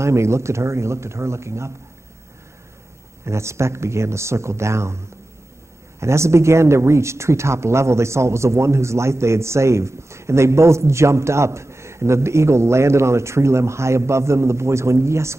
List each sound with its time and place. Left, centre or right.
0.0 s a man's voice: right
3.3 s a man's voice: right
5.9 s a man's voice: right